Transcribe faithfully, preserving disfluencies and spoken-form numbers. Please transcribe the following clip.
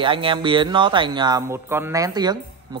Anh em biến nó thành một con nén tiếng, một.